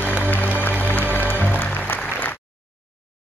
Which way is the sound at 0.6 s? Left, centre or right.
Left.